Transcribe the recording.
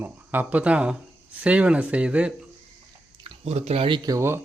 அப்போ தான் செய்வனை செய்து ஒருத்தர் அழிக்கவோ.